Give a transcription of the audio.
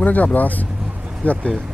Um grande abraço e até.